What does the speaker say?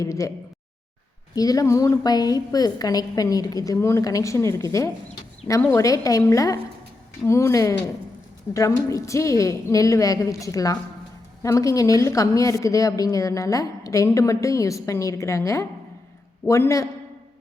இதில் 3 pipe connect பண்ணியிருக்குது, 3 connection இருக்குது. நம்ம ஒரே டைமில் 3 ட்ரம் வச்சு நெல் வேக வச்சுக்கலாம். நமக்கு இங்கே நெல் கம்மியாக இருக்குது அப்படிங்கிறதுனால 2 மட்டும் யூஸ் பண்ணியிருக்கிறாங்க. ஒன்று.